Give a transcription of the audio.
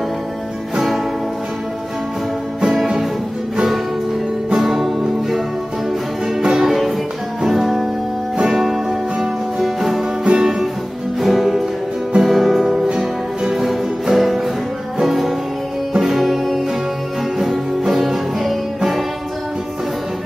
ให้เธอตกมันโยนไกลสายตา ให้เธอปรารถนาจะเก็บเอาไว้ อีกให้แรงจนสุด